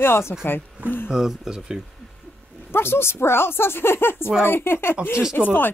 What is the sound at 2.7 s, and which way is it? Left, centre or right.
Speech, left.